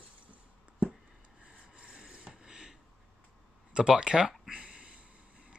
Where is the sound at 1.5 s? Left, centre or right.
Centre.